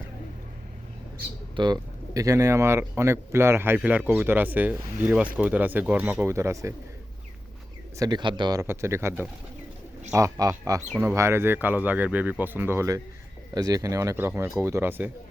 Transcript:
তো এখানে আমার অনেক player, high flyer কবুতর আছে, গিরিবাজ কবুতর আছে, গরমা কবুতর আছে। সেটি খাদ্য দাও আর সেটি খাদ্য দাও। আহ আহ আহ কোনো ভাইরে যে কালো জাগের বেবি পছন্দ হলে, এই যে এখানে অনেক রকমের কবুতর আছে।